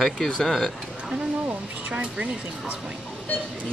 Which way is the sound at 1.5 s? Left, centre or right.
Right.